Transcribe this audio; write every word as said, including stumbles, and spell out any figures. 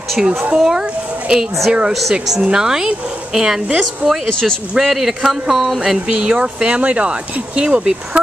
Two four eight zero six nine, and this boy is just ready to come home and be your family dog. He will be perfect.